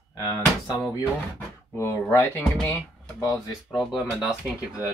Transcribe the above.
And some of you were writing me about this problem and asking if the